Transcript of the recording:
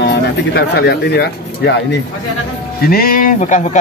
Nanti kita bisa lihat ini ya. Ya, ini. Ini bekas-bekas.